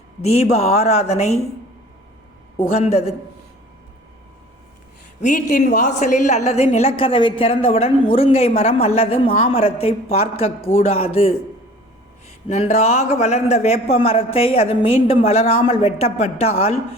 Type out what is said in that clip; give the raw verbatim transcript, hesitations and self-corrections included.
தீப ஆராதனை உகந்தது. வீட்டின் வாசலில் அல்லது நிலக்கதவை திறந்தவுடன் முருங்கை மரம் அல்லது மாமரத்தை பார்க்கக்கூடாது. நன்றாக வளர்ந்த வேப்ப மரத்தை அது மீண்டும் வளராமல் வெட்டப்பட்டால்.